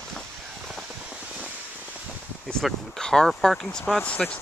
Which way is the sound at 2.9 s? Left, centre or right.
Centre.